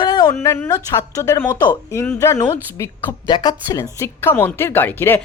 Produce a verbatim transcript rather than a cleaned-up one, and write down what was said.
অন্যান্য ছাত্রদের মতো ইন্দ্রানুজ বিক্ষোভ দেখাচ্ছিলেন শিক্ষামন্ত্রীর গাড়ি ঘিরে।